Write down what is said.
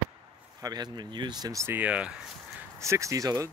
Probably hasn't been used since the 60s, although